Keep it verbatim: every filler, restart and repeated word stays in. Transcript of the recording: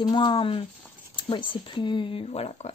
moins... Oui, c'est plus... Voilà quoi.